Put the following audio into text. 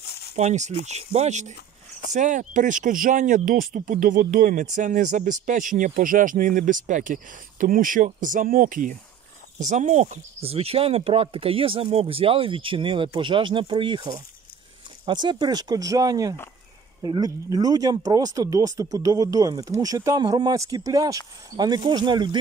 Пані слідчі, бачите? Це перешкоджання доступу до водойми, це не забезпечення пожежної небезпеки, тому що замок є. Замок, звичайна практика, є замок, взяли, відчинили, пожежна проїхала. А це перешкоджання людям просто доступу до водойми, тому що там громадський пляж, а не кожна людина.